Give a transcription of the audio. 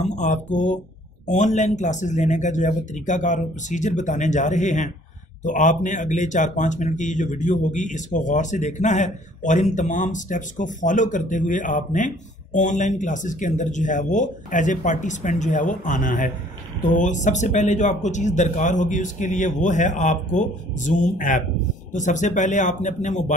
हम आपको online classes लेने का जो है वो तरीकाकार और प्रोसीजर बताने जा रहे हैं। तो आपने अगले 4-5 मिनट की ये जो वीडियो होगी इसको गौर से देखना है और इन तमाम स्टेप्स को फॉलो करते हुए आपने ऑनलाइन क्लासेस के अंदर जो है वो as a participant जो है वो आना है। तो सबसे पहले जो आपको चीज़ दरकार होगी उसके लिए वो है आपको ज़ूम ऐप। तो सबसे पहले आपने अपने मोबाइल